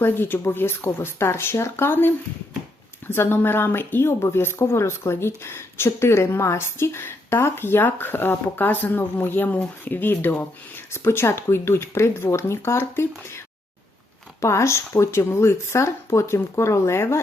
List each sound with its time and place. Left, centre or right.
0.0 s speech: left
14.4 s speech: left